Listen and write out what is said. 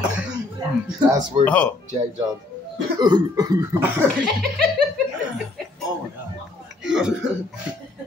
Last words, Oh. Jack Johnson. Oh my God.